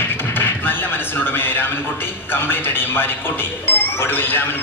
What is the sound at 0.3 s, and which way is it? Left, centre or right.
Music, left.